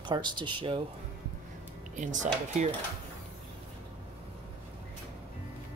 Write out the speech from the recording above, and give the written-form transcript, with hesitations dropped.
Parts to show inside of here.